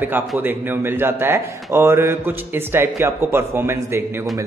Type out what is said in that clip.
आपको देखने को मिल जाता है और कुछ इस टाइप के आपको परफॉर्मेंस देखने को मिलता है।